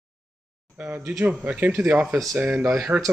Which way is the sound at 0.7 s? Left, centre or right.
Right.